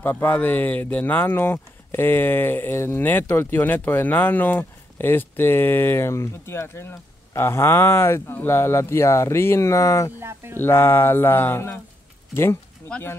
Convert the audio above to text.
Papá de Nano, el Neto, el tío Neto de Nano, Mi tía Rina. Ajá, la tía Rina, ¿quién? Mi tía.